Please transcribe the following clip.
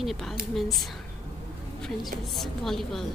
Nepal men's franchise volleyball.